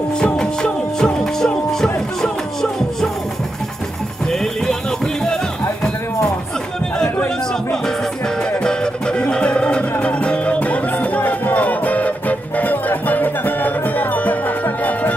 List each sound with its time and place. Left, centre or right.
0.2 s music: centre
4.3 s music: centre
8.5 s music: centre